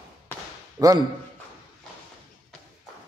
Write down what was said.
Run.